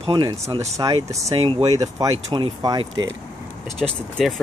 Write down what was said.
Components on the side the same way the 525 did. It's just a different.